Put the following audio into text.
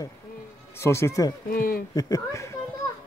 Sosyete.